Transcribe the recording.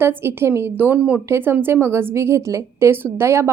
इथे मी 2 मोठे चमचे मगजबी घेतले, ते सुद्धा या.